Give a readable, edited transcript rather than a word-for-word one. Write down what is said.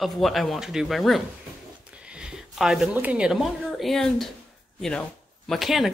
of what I want to do in my room. I've been looking at a monitor and, you know, mechanical.